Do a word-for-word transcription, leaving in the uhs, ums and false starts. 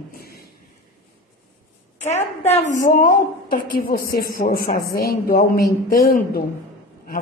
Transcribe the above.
Cada volta que você for fazendo, aumentando a